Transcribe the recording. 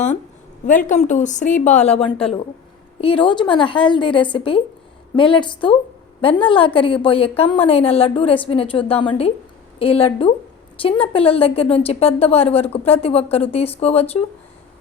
Welcome to Sribala వంటలు. ఈరోజు మన హెల్దీ రెసిపీ మిల్లెట్స్తో వెన్నలా కరిగిపోయే కమ్మనైన లడ్డూ రెసిపీని చూద్దామండి. ఈ లడ్డు చిన్న పిల్లల దగ్గర నుంచి పెద్దవారి వరకు ప్రతి ఒక్కరూ తీసుకోవచ్చు.